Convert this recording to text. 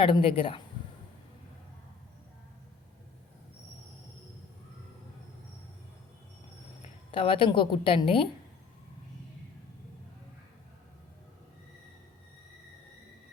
నడుము దగ్గర. తర్వాత ఇంకో కుట్టండి.